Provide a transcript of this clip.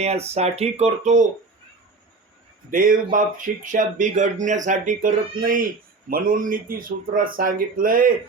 करतो. देवबाप शिक्षा बिघडण्यासाठी करत नाही. म्हणून नीतिसूत्रात सांगितलंय.